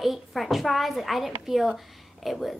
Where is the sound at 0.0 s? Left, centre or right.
Centre.